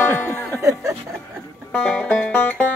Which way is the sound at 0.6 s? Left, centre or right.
Right.